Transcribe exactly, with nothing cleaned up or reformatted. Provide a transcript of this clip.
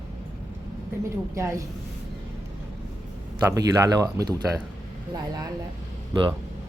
แต่ไม่ถูกใจ ตัดไปกี่ร้านแล้วอะไม่ถูกใจ หลายร้านแล้ว เหรอ